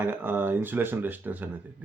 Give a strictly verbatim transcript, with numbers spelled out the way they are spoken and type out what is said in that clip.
Insulation resistance అనేది.